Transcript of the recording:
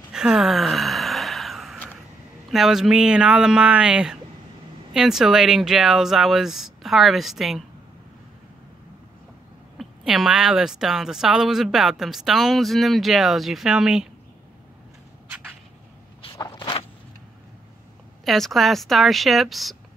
That was me and all of my insulating gels I was harvesting. And my Atlas stones. That's all it was about. Them stones and them gels, you feel me? S-class starships.